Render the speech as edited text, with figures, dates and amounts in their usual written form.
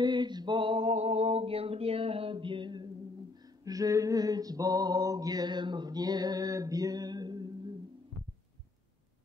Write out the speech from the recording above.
Żyć z Bogiem w niebie, żyć z Bogiem w niebie.